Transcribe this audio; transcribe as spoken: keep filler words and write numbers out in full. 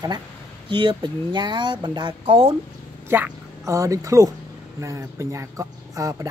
ណាជាបញ្ញាបណ្ដាកូនចាក់នឹងធ្លុះណាបញ្ញាកប។